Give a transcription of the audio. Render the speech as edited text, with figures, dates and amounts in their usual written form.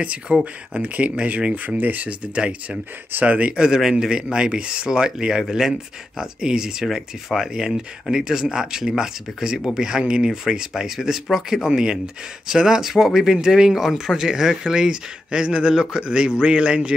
Critical and keep measuring from this as the datum. So the other end of it may be slightly over length. That's easy to rectify at the end, and it doesn't actually matter because it will be hanging in free space with a sprocket on the end. So that's what we've been doing on Project Hercules. There's another look at the real engine.